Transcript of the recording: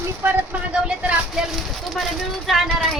मी परत मागवले तर आपल्याला तुम्हाला मिळून जाणार आहे.